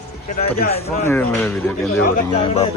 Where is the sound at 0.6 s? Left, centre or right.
Left.